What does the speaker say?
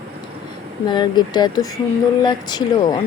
মেলার গেটটা এত সুন্দর লাগছিল।